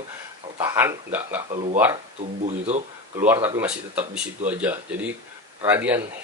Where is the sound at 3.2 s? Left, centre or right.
Centre.